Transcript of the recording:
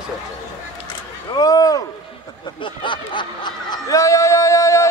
Oh! Ja.